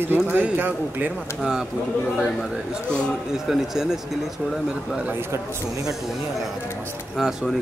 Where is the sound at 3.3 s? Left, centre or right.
Centre.